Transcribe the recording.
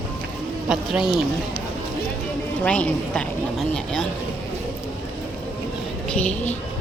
Pa-train. Train tayo naman ngayon. Okay.